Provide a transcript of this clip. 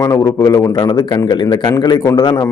உறுப்புகளில் ஒன்றானது கண்கள். இந்த கண்களை கொண்டு தான் நம்ம